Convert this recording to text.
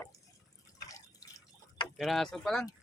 Piraso pa lang.